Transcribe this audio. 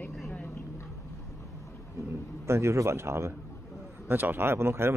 嗯，但就是晚茶呗。那早茶也不能开这么。